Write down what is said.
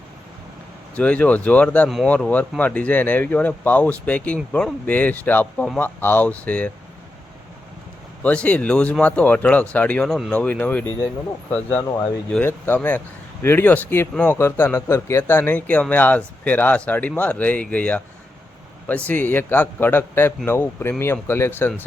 જોઈજો, જોરદાર મોર વર્કમાં ડિઝાઇન આવી ગયો અને પાઉચ પેકિંગ પણ બેસ્ટ આપવામાં આવશે. પછી લૂઝમાં તો અઢળક સાડીઓનો, નવી નવી ડિઝાઇનોનો ખજાનો આવી ગયો છે. તમે વિડીયો સ્કીપ ન કરતા, નકર કહેતા નહીં કે અમે આ ફેર આ સાડીમાં રહી ગયા. પછી એક આ કડક ટાઈપ નવું પ્રીમિયમ કલેક્શન છે.